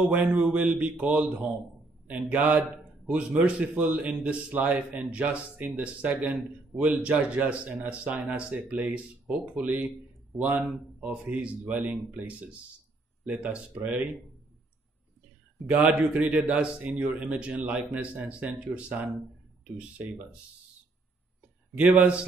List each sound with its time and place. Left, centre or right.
0.1 s a man's voice: right
15.7 s a man's voice: centre
21.7 s a man's voice: centre